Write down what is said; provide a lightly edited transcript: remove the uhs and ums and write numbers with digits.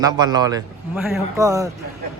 นับวันรอเลย ไม่ครับก็